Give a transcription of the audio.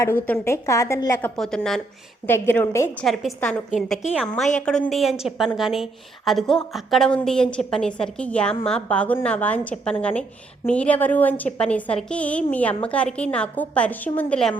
అడుగుతుంటే కాదనలేకపోతున్నాను, దగ్గరుండే జరిపిస్తాను. ఇంతకీ అమ్మాయి ఎక్కడుంది అని చెప్పాను కానీ అదిగో అక్కడ ఉంది అని చెప్పనేసరికి, ఏ అమ్మ బాగున్నావా అని చెప్పాను కానీ మీరెవరు అని చెప్పనేసరికి మీ అమ్మగారికి నాకు పరిచయం ఉందిలే.